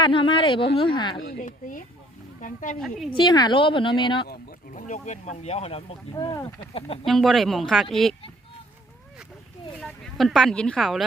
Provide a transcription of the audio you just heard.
านเฮามาได้บ่ฮือหา 4-5 โลพุ่นเนาะแม่เนาะ มันยกเว้นหมองเดียวหั่นน่ะบ่กิน ยังบ่ได้หม่องคักอีก เพิ่นปั้นกินข้าวแล้ว